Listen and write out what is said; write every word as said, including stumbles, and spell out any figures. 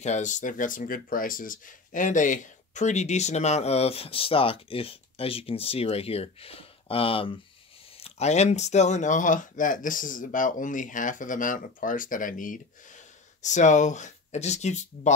Because they've got some good prices and a pretty decent amount of stock, if as you can see right here. Um, I am still in awe that this is about only half of the amount of parts that I need. So it just keeps